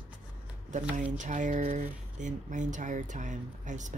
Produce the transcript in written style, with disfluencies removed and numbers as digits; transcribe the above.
That my entire time I've spent.